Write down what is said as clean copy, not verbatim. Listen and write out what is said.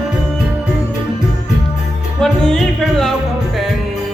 วันนี้แฟนเราเขาแต่ง